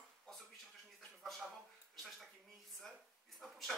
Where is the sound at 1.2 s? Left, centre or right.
Centre.